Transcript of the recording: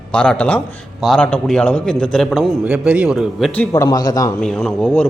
பாராட்டலாம். பாராட்டக்கூடிய அளவுக்கு இந்த திரைப்படமும் மிகப்பெரிய ஒரு வெற்றி படமாக தான் அமையும். ஏன்னா ஒவ்வொரு